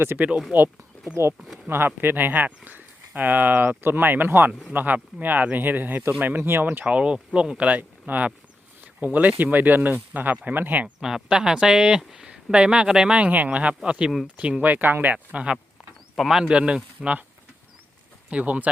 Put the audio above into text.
ก็สิเป็นอบอบอบอบนะครับเฮ็ดให้ฮาก ต้นไม้มันห่อนนะครับไม่อาจจะเฮ็ดให้ต้นไม้มันเหี่ยวมันเฉาลงก็ได้นะครับ ผมก็เลยถิ่มไว้เดือนหนึ่งนะครับ ให้มันแห้งนะครับ แต่หากใส่ได้มากก็ได้มากแห้งนะครับ เอาทิ้งไว้กลางแดดนะครับ ประมาณเดือนหนึ่งเนาะ อยู่ผมใส่